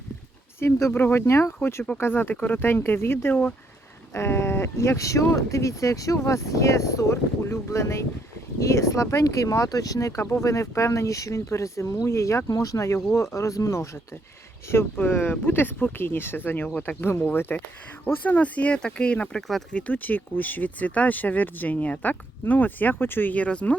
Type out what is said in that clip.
Всім доброго дня! Хочу показати коротеньке відео. Дивіться, якщо у вас є сорт улюблений і слабенький маточник, або ви не впевнені, що він перезимує, як можна його розмножити, щоб бути спокійніше за нього, так би мовити. Ось у нас є такий, наприклад, квітучий кущ, відцвітаюча Вірджинія. Так? Ну, ось я хочу її розмножити.